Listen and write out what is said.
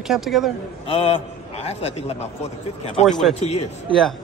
Camp together? I think like my fourth or fifth camp. Fourth, fifth. 2 years. Yeah.